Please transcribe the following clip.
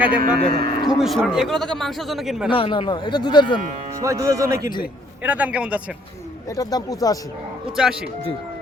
দেখেন, খুবই সুন্দর। এগুলো তোকে মাংসের জন্য কিনবে না? না না না, এটা দুধের জন্য। সবাই দুধের জন্য কিনবে। এটার দাম কেমন যাচ্ছেন? এটার দাম 85। 85। জি।